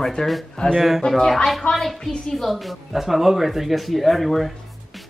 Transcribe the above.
Right there. Has it, but, Like your iconic PC logo. That's my logo right there. You guys see it everywhere.